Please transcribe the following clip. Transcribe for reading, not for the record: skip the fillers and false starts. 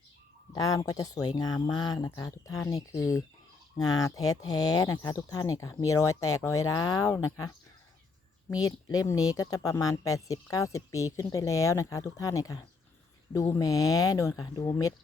ด้ามก็จะสวยงามมากนะคะ ทุกท่านนี่คือ งาแท้ๆนะคะ ทุกท่านเนี่ยค่ะ มีรอยแตกรอยร้าวนะคะ มีดเล่มนี้ก็จะประมาณ 80-90 ปีขึ้นไปแล้วนะคะ ทุกท่านเนี่ยค่ะ ดูแม้ดูค่ะ ดูเม็ด